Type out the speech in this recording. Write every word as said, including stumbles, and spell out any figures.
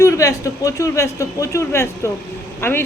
ব্যস্ত, প্রচুর ব্যস্ত, প্রচুর ব্যস্ত। আমি।